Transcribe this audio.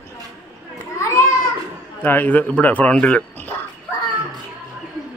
ഇത് ഇവിടെ ഫ്രണ്ടിൽ.